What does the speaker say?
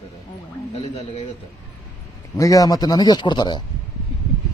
ಅಲ್ಲಿಂದ ಅಲ್ಲಿಗೆ 50. ಈಗ ಮತ್ತೆ ನನಗೆ ಎಷ್ಟು ಕೊಡ್ತಾರೆ?